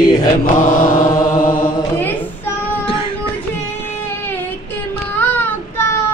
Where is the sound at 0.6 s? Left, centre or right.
Left.